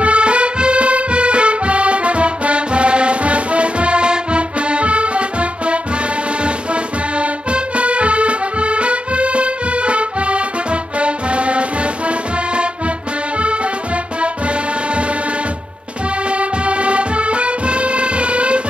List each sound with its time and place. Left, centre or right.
0.0 s music: right
14.2 s music: right
16.3 s music: right